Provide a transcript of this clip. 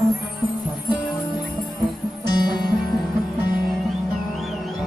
(no speech)